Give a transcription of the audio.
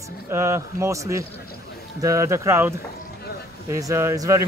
Mostly the crowd is very.